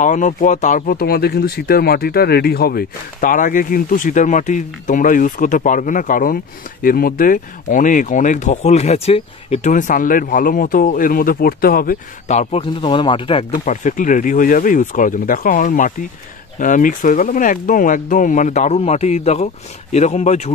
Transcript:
খাওয়ানোর পর তারপর তোমাদের কিন্তু শীতের মাটিটা রেডি হবে। তার আগে কিন্তু শীতের মাটি তোমরা ইউজ করতে পারবে না, কারণ এর মধ্যে অনেক অনেক ধকল গেছে। একটুখানি সানলাইট ভালো মতো এর মধ্যে পড়তে হবে, তারপর কিন্তু তোমাদের মাটিটা একদম পারফেক্টলি রেডি হয়ে যাবে ইউজ করার জন্য। দেখো আমার মাটি মিক্স হয়ে গেল, মানে একদম একদম মানে দারুণ মাটি। দেখো এরকমভাবে।